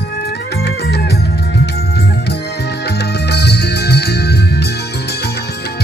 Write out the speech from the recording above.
(no speech)